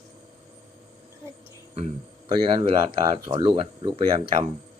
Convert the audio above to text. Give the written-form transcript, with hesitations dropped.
เข้าใจ เพราะฉะนั้นเวลาตาสอนลูกกันลูกพยายามจำ